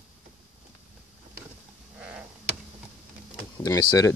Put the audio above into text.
Let me set it